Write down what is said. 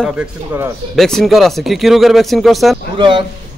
Vaccine করা আছে। Vaccine করা আছে। কি কি রোগের ভ্যাকসিন করছেন?